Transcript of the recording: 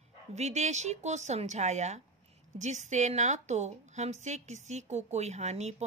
विदेशी को समझाया, जिससे ना तो हमसे किसी को कोई हानि।